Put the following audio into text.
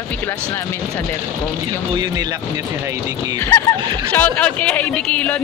Class namin sa DevCom. Yan po yung nilak niya si Heidi Kilo. Shout out kay Heidi Kilo.